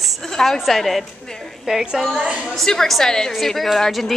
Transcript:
How excited? Very. Very excited? Super excited. Super to go to Argentina.